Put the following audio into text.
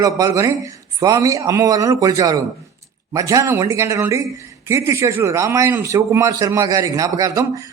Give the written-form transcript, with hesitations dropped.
పాల్గొని స్వామి అమ్మవార్లను కొలిచారు. మధ్యాహ్నం 1 గంట నుండి కీర్తిశేషులు రామాయణం శివకుమార్ శర్మ గారి జ్ఞాపకార్థం.